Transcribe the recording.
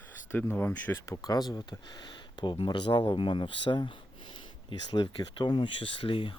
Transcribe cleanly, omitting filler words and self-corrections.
Стидно вам щось показувати. Пообмерзало в мене все. І сливки в тому числі.